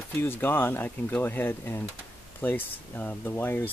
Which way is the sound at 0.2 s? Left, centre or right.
Left.